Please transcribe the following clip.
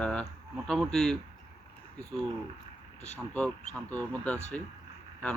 মোটামুটি কিছু একটা শান্তর মধ্যে আছি। কারণ।